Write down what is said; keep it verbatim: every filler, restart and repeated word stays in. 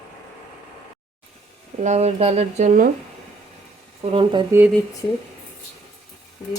লাউয়ের ডালের জন্য ফোড়নটা দিয়ে দিচ্ছি। দিয়ে।